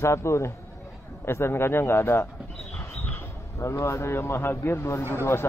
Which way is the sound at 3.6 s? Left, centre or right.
Left.